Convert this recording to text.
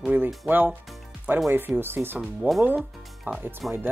really well. By the way, if you see some wobble, it's my